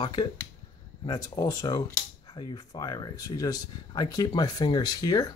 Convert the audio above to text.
Lock it, and that's also how you fire it. So I keep my fingers here.